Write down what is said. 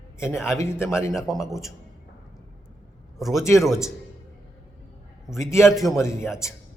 એને આવી રીતે મારી નાખવા માગો છો? રોજે રોજ વિદ્યાર્થીઓ મરી રહ્યા છે.